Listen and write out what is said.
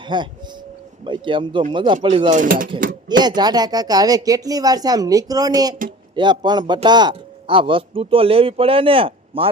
હે બાકી આમ તો મજા પડી જવાની આખે. એ જાડા કાકા, હવે કેટલી વાર છે? આમ નીકળો ને. એ પણ બટા, આ વસ્તુ તો લેવી પડે ને. મારે.